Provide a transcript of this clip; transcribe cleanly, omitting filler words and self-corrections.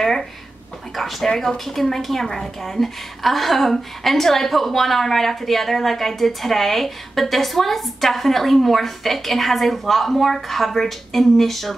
Oh my gosh, there I go kicking my camera again. Until I put one on right after the other like I did today. But this one is definitely more thick and has a lot more coverage initially.